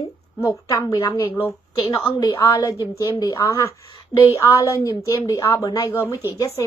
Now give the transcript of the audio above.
115 ngàn luôn. Chị nào ưng Dior lên giùm chị em Dior ha. Dior lên giùm chị em Dior, bữa nay gom với chị giá sale.